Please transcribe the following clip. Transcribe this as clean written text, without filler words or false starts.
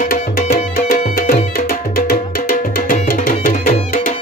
(no speech)